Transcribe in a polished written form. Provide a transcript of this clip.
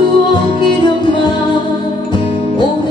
추억이련만.